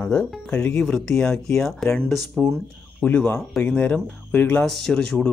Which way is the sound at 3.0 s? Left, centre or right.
Centre.